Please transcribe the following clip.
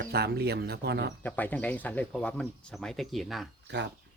สามเหลี่ยมนะพ่อเนาะ จะไปจังใดจังซั่นเลยเพราะว่ามันสมัยตะกี้น่ะ ครับ